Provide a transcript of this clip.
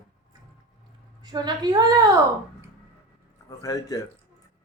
সোনা কি হলো? ও খেলছে।